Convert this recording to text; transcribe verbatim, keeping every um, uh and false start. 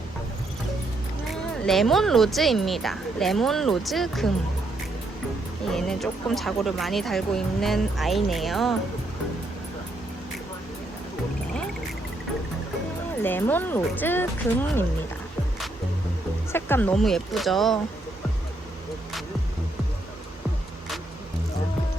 레몬 로즈입니다. 레몬 로즈 금. 얘는 조금 자구를 많이 달고 있는 아이네요. 이렇게 레몬 로즈 금입니다. 색감 너무 예쁘죠?